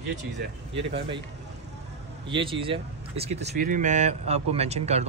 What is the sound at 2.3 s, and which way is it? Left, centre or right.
Speech, centre.